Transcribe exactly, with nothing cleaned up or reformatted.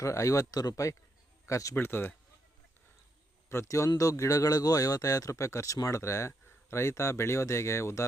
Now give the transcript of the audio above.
ಐವತ್ತು ರೂಪಾಯಿ ಖರ್ಚು ಬೀಳ್ತದೆ. ಪ್ರತಿಯೊಂದು ಗಿಡಗಳಿಗೂ ಐವತ್ತೈವತ್ತು ರೂಪಾಯಿ ಖರ್ಚು ಮಾಡಿದ್ರೆ ರೈತ ಬೆಳೆಯೋದು ಹೇಗೆ, ಉದ್ಧಾರ?